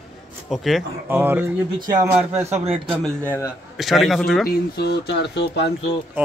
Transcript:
Okay. और ये पीछे हमारे पास सब रेट का मिल जाएगा। स्टार्टिंग कहाँ से होती है? 300, 400, 500।